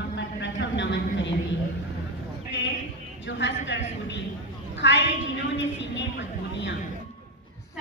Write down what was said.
पर प्रथम नमन करेंगे। जो हंस कर सुनी, खाए जिन्होंने सीने पर गोलियां।